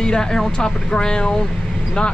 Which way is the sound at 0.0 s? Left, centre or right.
Centre.